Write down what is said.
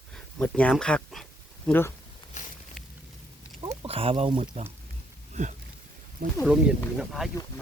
หมดยามคัก ดู โอ้ ขาเบาหมดบัง ลมเย็นดีเนาะ พายุ